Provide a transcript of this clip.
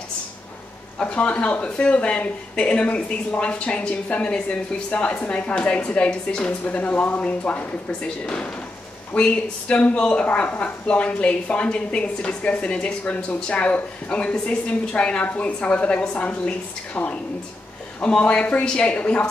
I can't help but feel then that in amongst these life-changing feminisms, we've started to make our day-to-day decisions with an alarming lack of precision. We stumble about blindly, finding things to discuss in a disgruntled shout, and we persist in portraying our points however they will sound least kind. And while I appreciate that we have